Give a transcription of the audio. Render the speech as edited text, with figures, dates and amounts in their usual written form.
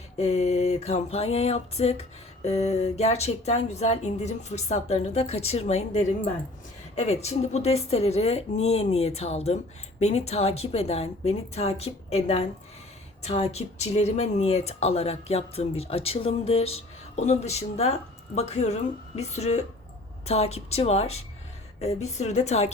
Kampanya yaptık. Gerçekten güzel indirim fırsatlarını da kaçırmayın derim ben. Evet, şimdi bu desteleri niye niyet aldım? Beni takip eden takipçilerime niyet alarak yaptığım bir açılımdır. Onun dışında bakıyorum bir sürü takipçi var. Bir sürü de takip